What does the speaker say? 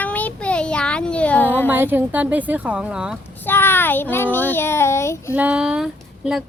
ไม่เปิดร้านเลย อ๋อหมายถึงตอนไปซื้อของเหรอ ใช่ไม่มีเลย แล้ว